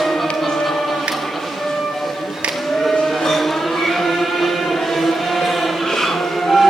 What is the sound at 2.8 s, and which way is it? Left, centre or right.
Music, centre.